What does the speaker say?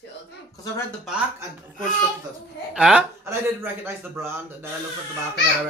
Because I read the back, and of course, Huh? And I didn't recognize the brand, and then I looked at the back, and then I